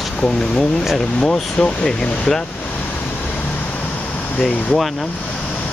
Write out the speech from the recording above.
Con un hermoso ejemplar de iguana.